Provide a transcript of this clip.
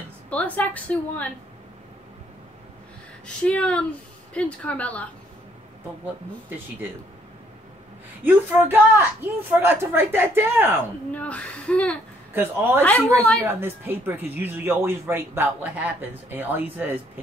Bliss actually won. She pinned Carmella. But what move did she do? You forgot! You forgot to write that down! No. Because all I see right here on this paper, because usually you always write about what happens, and all you said is pin.